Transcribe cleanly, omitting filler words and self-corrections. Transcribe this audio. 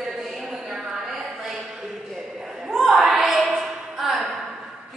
Their name when they're on it, like You did. Roy!